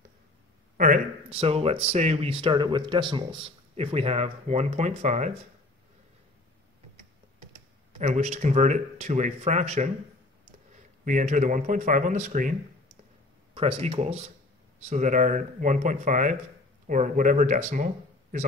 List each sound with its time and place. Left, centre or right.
0.7 s speech: right
8.0 s speech: right
11.1 s speech: right
13.6 s speech: right